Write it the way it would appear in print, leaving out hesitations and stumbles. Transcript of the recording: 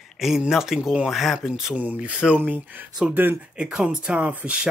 Ain't nothing gonna happen to him, you feel me? So then it comes time for